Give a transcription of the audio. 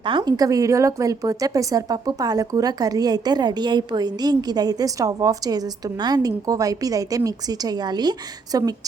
ఇంకా వీడియోలోకి వెళ్ళిపోతే పెసరపప్పు పాలకూర కర్రీ అయితే రెడీ అయిపోయింది. ఇంక ఇదైతే స్టవ్ ఆఫ్ చేసేస్తున్నా. అండ్ ఇంకో వైపు ఇదైతే మిక్సీ చేయాలి. So mixie.